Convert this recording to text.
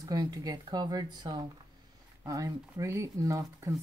Going to get covered, so I'm really not concerned.